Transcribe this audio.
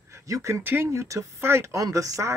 You continue to fight on the side.